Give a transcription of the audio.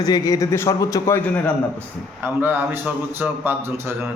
যে এটা দিয়ে সর্বোচ্চ কয়জনের রান্না করছেন? আমি সর্বোচ্চ 5 জন 6 জনের।